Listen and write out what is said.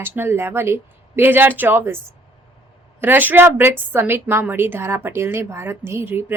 National લેવલે 2024 Russia BRICS સમિટમાં મળી ધારા પટેલને ભારતને.